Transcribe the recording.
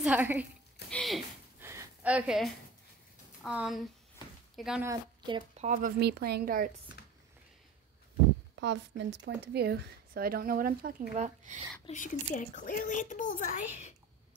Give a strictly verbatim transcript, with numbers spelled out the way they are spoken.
Sorry. Okay. Um, you're gonna get a P O V of me playing darts. P O V means point of view, so I don't know what I'm talking about. But as you can see, I clearly hit the bullseye.